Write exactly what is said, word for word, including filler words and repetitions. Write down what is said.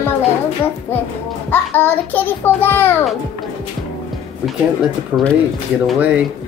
My little best friend. Uh-oh, the kitty fell down. We can't let the parade get away.